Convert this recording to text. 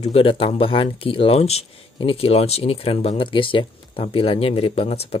Juga ada tambahan key launch. Ini key launch ini keren banget guys ya. Tampilannya mirip banget seperti